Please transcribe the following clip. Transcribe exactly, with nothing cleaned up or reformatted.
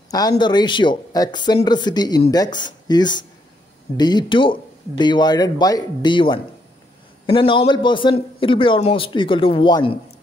And the ratio eccentricity index is D two divided by D one. In a normal person, it will be almost equal to one.